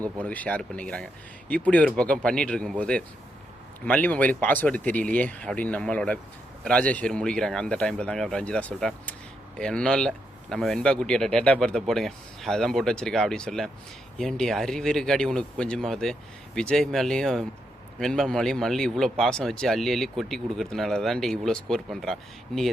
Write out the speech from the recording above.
ஃபோனுக்கு ஷேர் பண்ணிக்கிறாங்க. இப்படி ஒரு பக்கம் பண்ணிகிட்டு இருக்கும்போது மல்லி மொபைலுக்கு பாஸ்வேர்டு தெரியலையே அப்படின்னு நம்மளோட ராஜேஸ்வரி முழிக்கிறாங்க. அந்த டைமில் தாங்க ரஞ்சிதா சொல்கிறா, என்ன இல்லை, நம்ம வெண்பா குட்டியோட டேட்டா பர்த்தை போடுங்க, அதுதான் போட்டு வச்சிருக்கா அப்படின்னு சொல்ல, ஏண்டி அறிவு இருக்காடி உனக்கு கொஞ்சமாவது, விஜய் மேலேயும் வெண்பா மேலேயும் மல்லி இவ்வளோ பாசம் வச்சு அள்ளி அள்ளி கொட்டி கொடுக்கறதுனால தான்டி இவ்வளோ ஸ்கோர் பண்ணுறா, நீ.